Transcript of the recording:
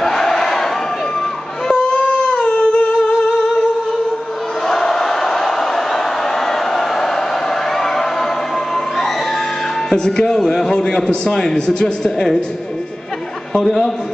There's a girl there holding up a sign. It's addressed to Ed. Hold it up.